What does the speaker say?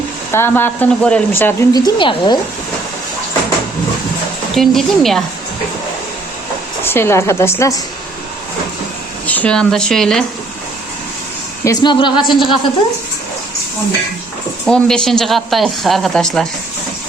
Damatını görelim inşallah. Dün dedim ya kız. Dün dedim ya. Şöyle arkadaşlar. Şu anda şöyle. Esma, bura kaçıncı katıdı? 15. 15. Kattayız arkadaşlar.